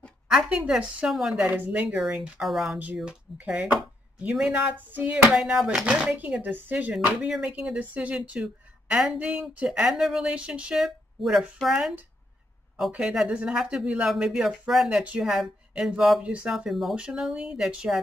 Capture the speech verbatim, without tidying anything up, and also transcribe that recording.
I think there's someone that is lingering around you, okay? You may not see it right now, but you're making a decision. Maybe you're making a decision to ending, to end the relationship with a friend, okay? That doesn't have to be love. Maybe a friend that you have involved yourself emotionally, that you have